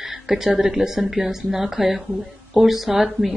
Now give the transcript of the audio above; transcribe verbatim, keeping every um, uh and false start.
कच्चा अदरक, लहसुन, प्याज ना खाया हो और साथ में।